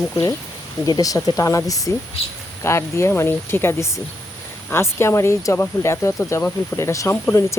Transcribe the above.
করে গেটের সাথে টানা দিচ্ছি, কাঠ দিয়ে মানে ঠিকা দিচ্ছি। আজকে আমার এই জবা ফুলটা এত এত জবা ফুল ফুটে, এটা সম্পূর্ণ নিচে।